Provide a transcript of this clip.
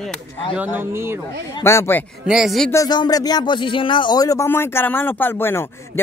Yo no miro. Bueno, pues, necesito a esos hombres bien posicionados. Hoy los vamos a encaramar los pal. Bueno, de